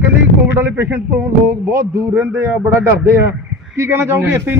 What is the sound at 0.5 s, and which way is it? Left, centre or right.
A man's voice, right.